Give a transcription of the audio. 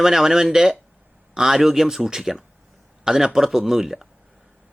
അവനവന്റെ ആരോഗ്യം സൂക്ഷിക്കണം, അതിനപ്പുറത്തൊന്നുമില്ല.